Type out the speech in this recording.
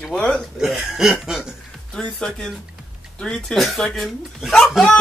What? Yeah. 3 second, 3 10 second.